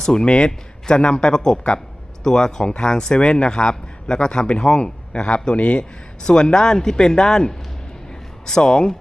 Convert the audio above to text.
0 เมตร จะนำไปประกบกับตัวของทางเซเว่นนะครับ แล้วก็ทำเป็นห้องนะครับตัวนี้ ส่วนด้านที่เป็นด้าน 2